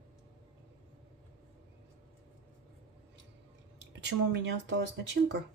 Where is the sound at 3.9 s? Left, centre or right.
Right.